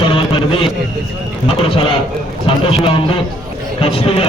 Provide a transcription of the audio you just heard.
అనేది మాకు కూడా చాలా సంతోషంగా ఉంది. ఖచ్చితంగా.